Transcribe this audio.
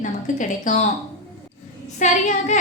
நமக்கு கிடைக்கும். சரியாக.